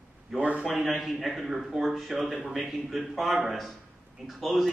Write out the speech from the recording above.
Your 2019 equity report showed that we're making good progress in closing.